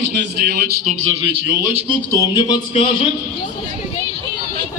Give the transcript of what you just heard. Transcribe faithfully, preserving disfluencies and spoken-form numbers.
Нужно сделать, чтобы зажечь елочку? Кто мне подскажет?